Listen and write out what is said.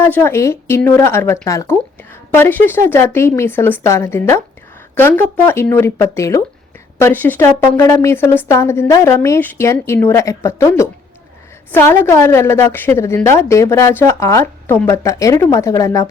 ರಾಜ A 264, ಪರಿಶಿಷ್ಟ ಜಾತಿ ಮೀಸಲು ಸ್ಥಾನದಿಂದ ಗಂಗಪ್ಪ 227, ಪರಿಶಿಷ್ಟ ಪಂಗಡ ಮೀಸಲು ಸ್ಥಾನದಿಂದ ರಮೇಶ್ ಎನ್ 271, ಸಾಲಗಾರರಲ್ಲದ ಕ್ಷೇತ್ರದಿಂದ ದೇವರಾಜ ಆರ್ 92 ಮತಗಳನ್ನು.